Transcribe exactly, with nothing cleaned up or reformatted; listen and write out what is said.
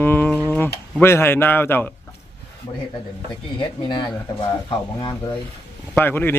มบ่ได้ไถนาเจ้า บ่ได้เฮ็ดแล้วเดี๋ยวนี้ตะกี้เฮ็ดมีนาอยู่แต่ว่าเข้าบ่งามก็เลย ไปคนอื่น.